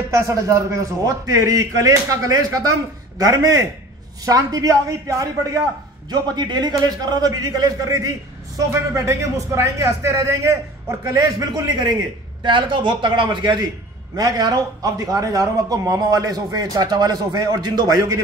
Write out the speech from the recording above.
65,000 रुपए का सोफा। ओ तेरी, कलेश का कलेश खत्म, घर में शांति भी आ गई, प्यार ही बढ़ गया। जो पति डेली कलेश कर रहा था, बीवी कलेश कर रही थी, सोफे पे बैठेंगे, मुस्कुराएंगे, हंसते रह जाएंगे और कलेश बिल्कुल नहीं करेंगे। तहलका बहुत तगड़ा मच गया जी। मैं कह रहा हूँ, अब दिखाने जा रहा हूँ आपको मामा वाले सोफे, चाचा वाले सोफे और जिन दो भाइयों के लिए।